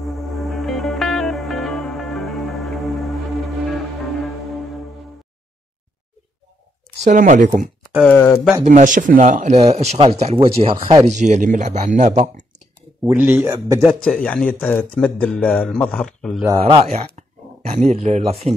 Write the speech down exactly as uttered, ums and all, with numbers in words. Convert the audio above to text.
السلام عليكم. آه بعد ما شفنا الأشغال تاع الواجهة الخارجية لملعب عنابه واللي بدات يعني تمد المظهر الرائع، يعني la.